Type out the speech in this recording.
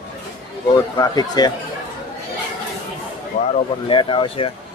બહુ ટ્રાફિક છે, વારો પણ લેટ આવશે.